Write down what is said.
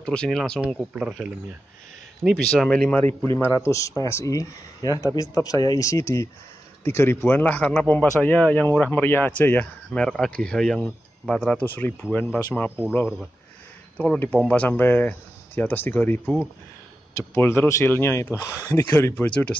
Terus ini langsung coupler dalamnya. Ini bisa sampai 5500 PSI ya, tapi tetap saya isi di 3000-an lah karena pompa saya yang murah meriah aja ya, merek AGH yang 400 ribuan, 450 berapa. Itu kalau dipompa sampai di atas 3000 jebol terus sealnya itu. 3000 aja udah.